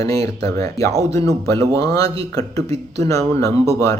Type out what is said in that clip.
ಇರ್ತವೆ. ಯಾವುದನ್ನು ಬಲವಾಗಿ ಕಟ್ಟುಬಿದ್ದು ನಾವು ನಂಬಬಾರದು.